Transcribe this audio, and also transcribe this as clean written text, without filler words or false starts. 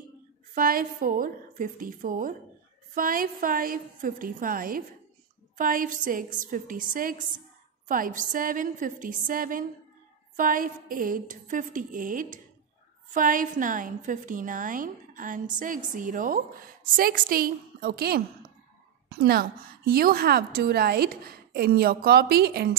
5 4 54, 5 5 55, 5 6 56, 5 7 57, 5 8 58, 5 9 59 and 6 0 60. Okay. Now you have to write in your copy and